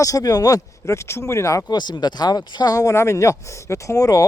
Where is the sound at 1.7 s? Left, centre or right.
Left.